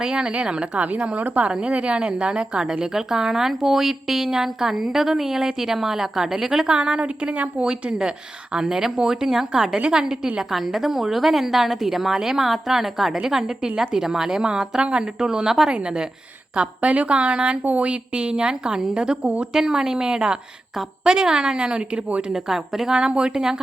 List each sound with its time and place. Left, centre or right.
0.0 s a woman's voice: centre
7.6 s a woman's voice: centre
22.3 s speech: centre